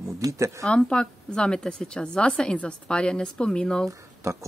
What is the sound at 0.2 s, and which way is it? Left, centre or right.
Speech, right.